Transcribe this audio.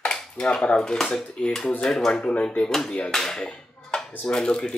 यहाँ पर आप देख सकते A to Z 1 to 9 table दिया गया है। इसमें हेलो किटी।